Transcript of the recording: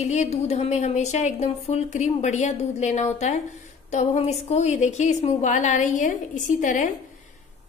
लिए दूध हमें हमेशा एकदम फुल क्रीम बढ़िया दूध लेना होता है। तो अब हम इसको, ये देखिए इसमें उबाल आ रही है, इसी तरह।